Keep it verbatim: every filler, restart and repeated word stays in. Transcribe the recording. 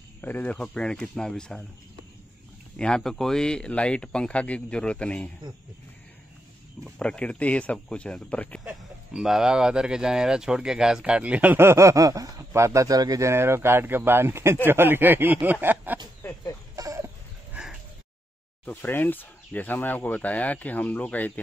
अरे देखो पेड़ कितना विशाल, यहाँ पे कोई लाइट पंखा की जरूरत नहीं है, प्रकृति ही सब कुछ है। तो प्रकृति बाबा बहादुर के जनेरा छोड़ के घास काट लिया, पता चल के जनेरो काट के बांध के चल गई। तो फ्रेंड्स, जैसा मैं आपको बताया कि हम लोग का इतिहास।